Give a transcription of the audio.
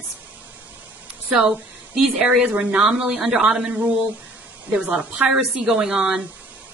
So these areas were nominally under Ottoman rule. There was a lot of piracy going on.